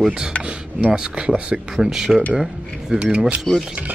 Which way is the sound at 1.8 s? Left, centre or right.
Centre.